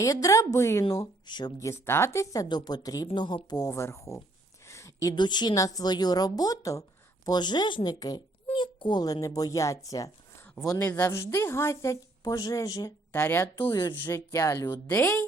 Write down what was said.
Драбину, щоб дістатися до потрібного поверху. Ідучи на свою роботу, пожежники ніколи не бояться. Вони завжди гасять пожежі та рятують життя людей.